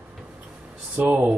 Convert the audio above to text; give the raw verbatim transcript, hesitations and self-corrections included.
So.